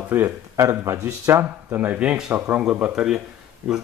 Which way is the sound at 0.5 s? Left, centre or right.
Right.